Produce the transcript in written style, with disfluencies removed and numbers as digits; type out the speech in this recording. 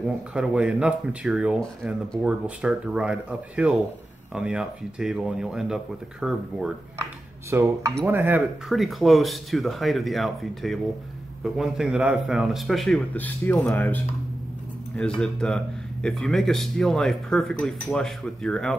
It won't cut away enough material and the board will start to ride uphill on the outfeed table and you'll end up with a curved board. So you want to have it pretty close to the height of the outfeed table, but one thing that I've found, especially with the steel knives, is that if you make a steel knife perfectly flush with your